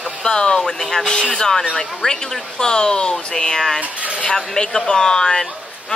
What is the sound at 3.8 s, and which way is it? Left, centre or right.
Speech, right.